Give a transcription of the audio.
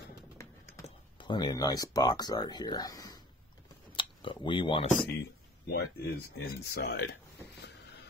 Plenty of nice box art here. But we want to see what is inside.